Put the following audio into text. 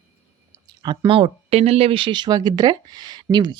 ಆತ್ಮ ಹೊಟ್ಟೆನಲ್ಲೇ ವಿಶೇಷವಾಗಿದ್ದರೆ ನೀವು.